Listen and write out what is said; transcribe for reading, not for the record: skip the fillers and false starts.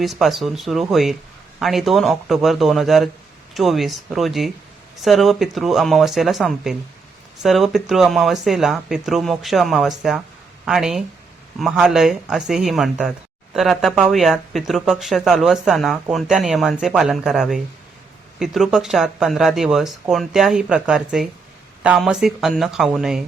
पासून सुरू होईल आणि 2 ऑक्टोबर 2024 रोजी सर्व पितृ अमावस्येला संपेल. सर्व पितृ अमावस्येला पितृमोक्ष अमावस्या आणि महालय असेही म्हणतात. तर आता पाहूयात पितृपक्ष चालू असताना कोणत्या नियमांचे पालन करावे. पितृपक्षात 15 दिवस कोणत्याही प्रकारचे तामसिक अन्न खाऊ नये.